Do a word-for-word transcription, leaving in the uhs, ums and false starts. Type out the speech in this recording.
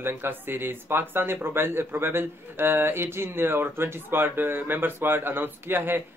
Lanka series. Pakistan ने probable eighteen और twenty squad member squad announce किया है।